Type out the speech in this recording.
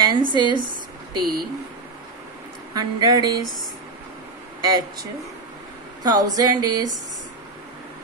Tens is T, 100 is H, 1000 is.